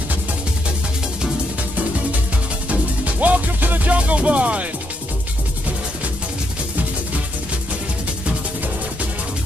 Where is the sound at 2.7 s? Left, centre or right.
Right.